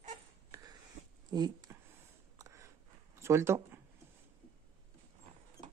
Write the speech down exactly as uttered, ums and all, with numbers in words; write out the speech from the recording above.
Y suelto.